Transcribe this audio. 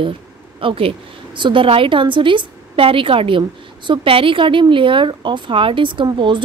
Okay, so the right answer is pericardium. So pericardium layer of heart is composed